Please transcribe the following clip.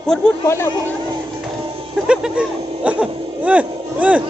พุดพุดพอแล้วพอแล้ว เออเออ